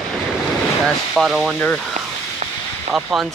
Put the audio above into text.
That's Spot of Wonder up on.